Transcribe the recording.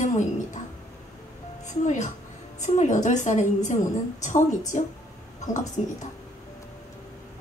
임세모입니다. 28살의 임세모는 처음이지요? 반갑습니다.